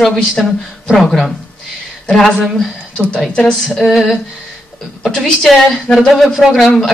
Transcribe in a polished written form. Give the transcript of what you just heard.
Robić ten program razem tutaj. Teraz oczywiście Narodowy Program